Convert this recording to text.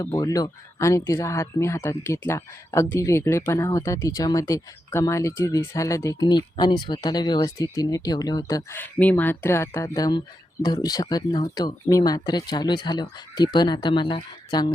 बोललो आणि तिचा हात मी हातात घेतला. अगदी वेगळेपणा होता तिच्यामध्ये. कमालीची दिसायला देखणी आणि स्वतःला व्यवस्थित तिने ठेवलं होतं. मी मात्र आता दम धरू शकत नव्हतो. मी मात्र चालू झालो. ती पण आता मला चांगलं.